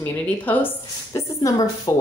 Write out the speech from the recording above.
Community posts. This is number 4.